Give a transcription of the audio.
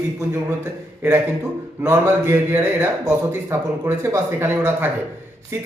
দ্বীপপুঞ্জগুলোতে এরা কিন্তু নর্মাল বিহেভিয়ারে এরা বসতি স্থাপন করেছে বা সেখানে ওরা থাকে।